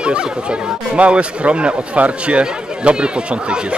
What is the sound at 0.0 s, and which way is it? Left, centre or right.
Speech, right.